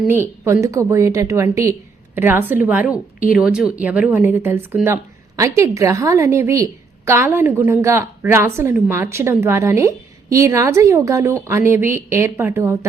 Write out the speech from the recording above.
పొందుకోబోయేటటువంటి రాసులు వారు ఈరోజు ఎవరు అనేది తెలుసుకుందాం. అయితే గ్రహాలనేవి కాలానుగుణంగా రాసులను మార్చడం ద్వారానే ఈ రాజయోగాలు అనేవి ఏర్పాటు అవుతాయి.